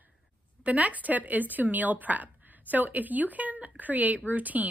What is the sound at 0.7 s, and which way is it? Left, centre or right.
A woman's voice, right.